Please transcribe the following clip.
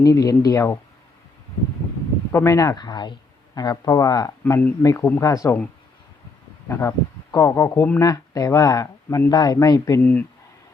นี่เหรียญเดียว ก็ไม่น่าขายนะครับ เพราะว่ามันไม่คุ้มค่าส่ง นะครับ ก็คุ้มนะ แต่ว่ามันได้ไม่เป็น